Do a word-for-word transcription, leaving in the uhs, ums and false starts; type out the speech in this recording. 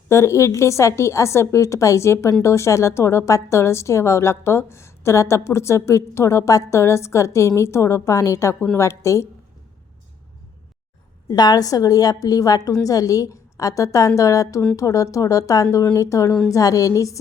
तर इडलीसाठी असं पीठ पाहिजे, पण डोशाला थोडं पातळच ठेवावं लागतं. तर आता पुढचं पीठ थोडं पातळच करते मी, थोडं पाणी टाकून वाटते. डाळ सगळी आपली वाटून झाली. आता तांदळातून थोडं थोडं तांदूळ निथळून झाऱ्यानीच.